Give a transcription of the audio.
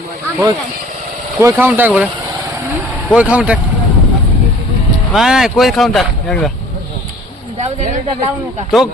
होय, कोय खाऊन टाक बरं, कोय खाऊन टाक. नाही नाही, कोय खाऊन टाक एकदा. जाऊ दे, नंतर लावू नका. तो.